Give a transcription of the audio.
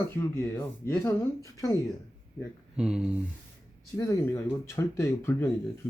기울기예요. 예선은 수평이에요. 예, 시대적인 미가 이거 절대 이거 불변이죠.